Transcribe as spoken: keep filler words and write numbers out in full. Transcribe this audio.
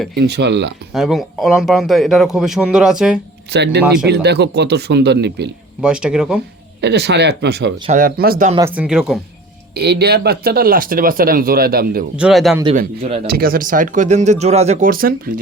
ইনশাল্লাহ। এবং ওলান পালান তো এটারও খুবই সুন্দর আছে। চারটে নিপিল দেখো কত সুন্দর নিপিল। বয়সটা কিরকম? এটা সাড়ে আট মাস হবে। সাড়ে আট মাস। দাম রাখছেন কিরকম? এইটা বাচ্চাটা লাস্টের বাচ্চাটা আমি জোড়ায় দাম দেবো। জোড়ায় দাম দিবেন? জোড়ায় দাম। ঠিক আছে, সাইড করে দেন যে জোড়া যে করছেন।